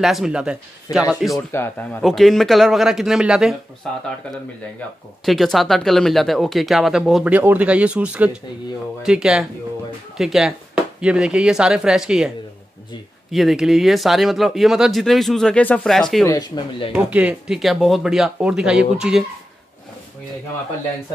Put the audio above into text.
Less मिल जाता है। क्या बात, इस लोट का आता है हमारे। ओके, इनमें कलर वगैरह कितने मिल जाते हैं? 7-8 कलर मिल जाएंगे आपको। ठीक है, 7-8 कलर मिल जाते हैं। ओके, क्या बात है, बहुत बढ़िया। और दिखाइए शूज का। ठीक है, ठीक है, ये भी देखिए, ये सारे फ्रेश के ही है जी। ये देख लीजिए, ये सारे मतलब जितने भी शूज रखे सब फ्रेश के ही फ्रेश में मिल जाएंगे। ओके ठीक है, बहुत बढ़िया। और दिखाइए कुछ चीजें। हमारे पास।